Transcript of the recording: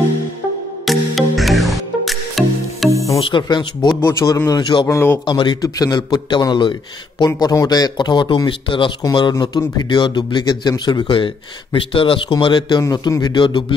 নমস্কাৰ ফ্ৰেণ্ডছ, বহুত বহুত স্বাগতম জনাইছোঁ আপোনালোকক আমাৰ ইউটিউব চেনেল প্ৰত্যাহ্বানলৈ। পোনপ্ৰথমতে কথা পাতোঁ মিষ্টাৰ ৰাজকুমাৰৰ নতুন ভিডিঅ' ডুপ্লিকেট জেমছৰ বিষয়ে। মিষ্টাৰ ৰাজকুমাৰে তেওঁৰ নতুন ভিডিঅ'।